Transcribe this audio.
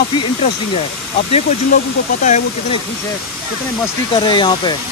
काफ़ी इंटरेस्टिंग है। अब देखो जिन लोगों को पता है वो कितने खुश है, कितने मस्ती कर रहे हैं यहाँ पे।